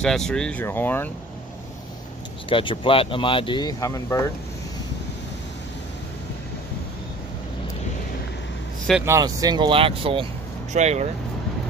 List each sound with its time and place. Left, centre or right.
0.0 s speech: centre
2.5 s speech: left
8.8 s speech: centre; by 11.1 s right